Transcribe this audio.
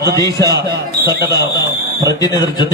ದೇಶ ತಂಡದ ಪ್ರತಿನಿಧಿಗಳ ಜೊತೆ.